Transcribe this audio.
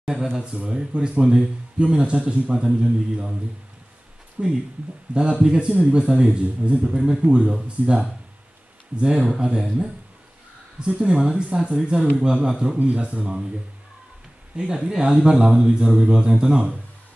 Terra dal Sole, che corrisponde più o meno a 150 milioni di chilometri. Quindi dall'applicazione di questa legge, ad esempio per Mercurio si dà 0 ad n, si otteneva una distanza di 0,4 unità astronomiche e i dati reali parlavano di 0,39.